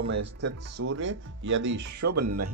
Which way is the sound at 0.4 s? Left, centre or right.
Right.